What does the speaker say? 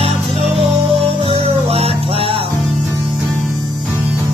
Bouncing over white clouds.